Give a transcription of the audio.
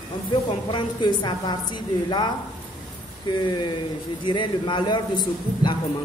On peut comprendre que c'est à partir de là que, je dirais, le malheur de ce couple a commencé.